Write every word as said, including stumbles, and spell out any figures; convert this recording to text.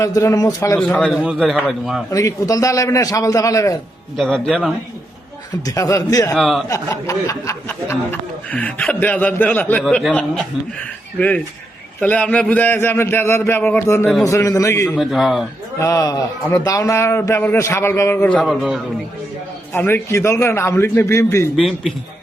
মোষ ফালাই দিবেন। হালাই মোজ দাঁড়ি হালাই দিব, হ্যাঁ। মানে কি কোদাল দা লাইবেন না শাবল দা ফালাইবেন? ডেজার দিয়ে না। ডেজার দিয়া? হ্যাঁ। ডেজার দিয়ে ডেজার দিয়ে না। হুম। এই, তাহলে আপনার বোঝা যাচ্ছে আপনি ডেজার ব্যবহার করতেছেন মোষের মধ্যে নাকি? হ্যাঁ। হ্যাঁ, আমরা দাওনা ব্যবহার করে শাবল ব্যবহার করবেন। সাবাল ব্যবহার করবো। আপনি কি দল করেন, আওয়ামী লীগ না বিএনপি? বিএনপি।